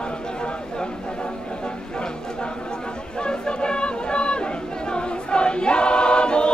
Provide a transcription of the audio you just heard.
Noi scopriamo talento, non sbagliamo.